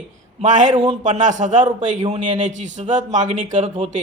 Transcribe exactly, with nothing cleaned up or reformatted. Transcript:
माहेरहून पन्नास हजार रुपये घेऊन येण्याची सतत मागणी करत होते.